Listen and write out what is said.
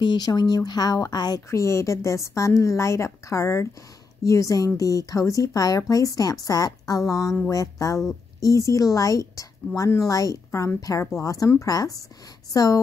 be showing you how I created this fun light up card using the Cozy Fireplace stamp set along with the Easy Light One Light from Pearblossom Press. So